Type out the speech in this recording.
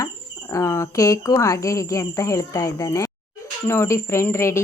Cake ಹಾಗೆ ಹೀಗೆ ಅಂತ ಹೇಳ್ತಾ ಇದ್ದಾನೆ. ನೋಡಿ ಫ್ರೆಂಡ್, ರೆಡಿ.